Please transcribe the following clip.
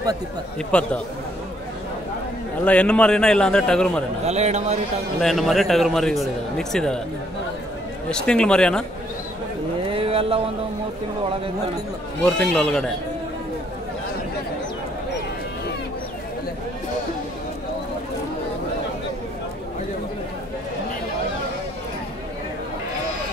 20. ಎಲ್ಲ ಹೆಣ್ಣು ಮರಿನಾ ಇಲ್ಲ ಅಂದರೆ ಟಗರು ಮರಿನಾ? ಎಲ್ಲ ಹೆಣ್ಣು ಮರಿ, ಟಗರು ಮರಿಗಳಿದಾವೆ, ಮಿಕ್ಸ್ ಇದಾವೆ. ಎಷ್ಟು ತಿಂಗಳು ಮರಿ ಅಣ್ಣ? ಇವೆಲ್ಲ ಒಂದು 3 ತಿಂಗಳು ಒಳಗೆ. 3 ತಿಂಗಳು ಒಳಗಡೆ.